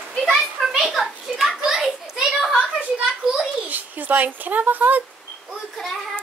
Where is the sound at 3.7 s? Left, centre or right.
Right.